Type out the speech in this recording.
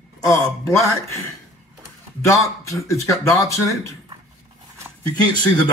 Black dot, it's got dots in it. You can't see the